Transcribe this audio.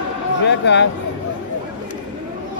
Жека.